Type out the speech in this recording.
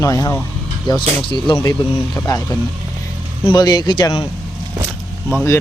น้อยเฮา เดี๋ยวสนุกสิลงไปเบิ่งกับอ้ายเพิ่น มันบ่เละคือจั่งหม่องอื่น